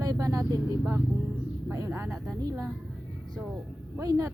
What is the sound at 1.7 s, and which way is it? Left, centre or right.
A woman's voice, right.